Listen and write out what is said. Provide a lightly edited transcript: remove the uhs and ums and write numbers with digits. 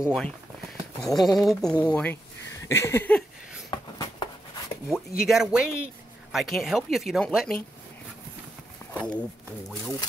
Boy. Oh boy. You gotta wait. I can't help you if you don't let me. Oh boy, oh.